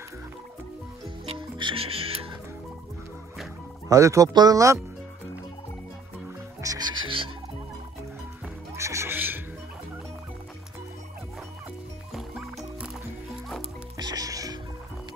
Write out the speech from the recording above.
Hadi toplanın lan.